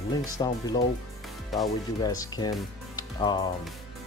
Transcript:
Links down below, that way you guys can